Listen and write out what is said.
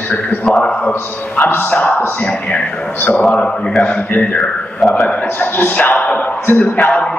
District, because a lot of folks, I'm south of San Leandro, so a lot of you haven't been there, but it's just south of, it's in the Alameda.